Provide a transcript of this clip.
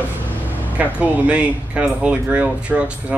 Kind of cool to me, kind of the holy grail of trucks, because I